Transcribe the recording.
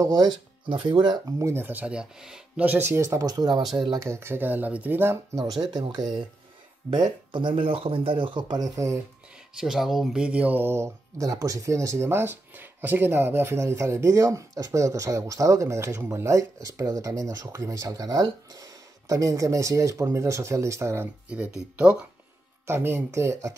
Luego es una figura muy necesaria. No sé si esta postura va a ser la que se queda en la vitrina, no lo sé, tengo que ver. Ponerme en los comentarios qué os parece si os hago un vídeo de las posiciones y demás. Así que nada, voy a finalizar el vídeo. Espero que os haya gustado, que me dejéis un buen like. Espero que también os suscribáis al canal. También que me sigáis por mi red social de Instagram y de TikTok. También que